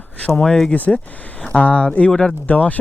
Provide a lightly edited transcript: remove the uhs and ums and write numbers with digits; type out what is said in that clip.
সময় হয়ে গেছে। আর এই অর্ডার দেওয়া।